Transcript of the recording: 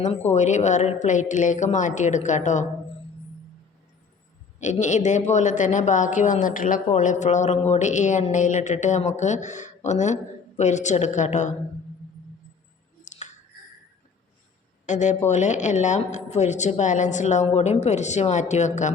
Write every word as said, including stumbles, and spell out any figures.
നിന്നും കോരി വേറൊരു പ്ലേറ്റിലേക്ക് മാറ്റിയെടുക്കാം കേട്ടോ. ഇനി ഇതേപോലെ തന്നെ ബാക്കി വന്നിട്ടുള്ള കോളിഫ്ലവറും കൂടി ഈ എണ്ണയിലിട്ടിട്ട് നമുക്ക് ഒന്ന് പൊരിച്ചെടുക്കാം കേട്ടോ. ഇതേപോലെ എല്ലാം പൊരിച്ച് ബാലൻസ് ഉള്ളതും കൂടിയും പൊരിച്ച് മാറ്റി വെക്കാം.